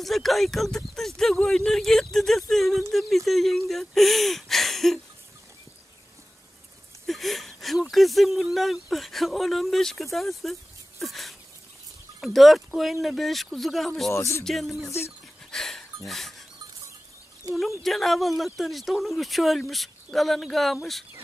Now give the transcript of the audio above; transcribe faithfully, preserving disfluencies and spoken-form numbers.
Kaykıldık da işte koyunlar gitti de sevindim bir de yengen. Bu kızım bundan on on beş kıtası. Dört koyunla beş kuzu kalmış bizim kendimizin. Onun Cenab-ı Allah'tan işte onun üçü ölmüş. Kalanı kalmış.